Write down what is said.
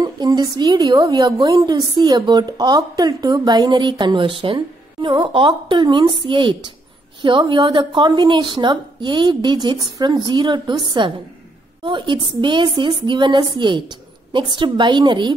In this video, we are going to see about octal to binary conversion. You know, octal means 8. Here we have the combination of 8 digits from 0 to 7. So its base is given as 8. Next, binary.